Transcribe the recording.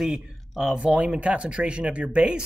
The volume and concentration of your base.